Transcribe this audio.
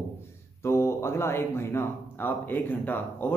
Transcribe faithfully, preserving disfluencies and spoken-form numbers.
तो अगला एक महीना आप एक घंटा ओवर।